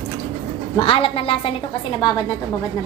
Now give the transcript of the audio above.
Maalat na lasa nito kasi nababad na to, babad na.